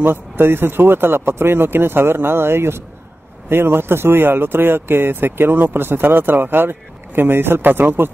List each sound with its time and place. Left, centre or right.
0.0 s speech: right